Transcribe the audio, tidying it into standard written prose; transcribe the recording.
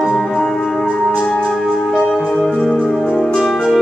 (no speech)